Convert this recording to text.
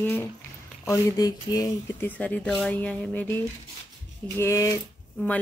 और ये देखिए कितनी सारी दवाइयाँ हैं मेरी। ये।